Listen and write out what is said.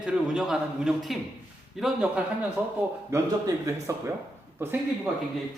운영하는 운영팀 이런 역할을 하면서 또 면접 대비도 했었고요. 또 생기부가 굉장히